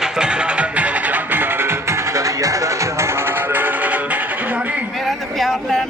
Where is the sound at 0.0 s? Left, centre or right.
Centre.